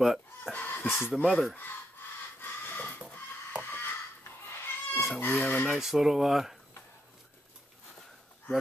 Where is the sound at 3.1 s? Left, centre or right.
Left.